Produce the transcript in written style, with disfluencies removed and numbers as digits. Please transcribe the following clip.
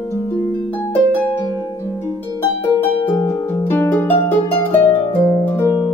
(no speech)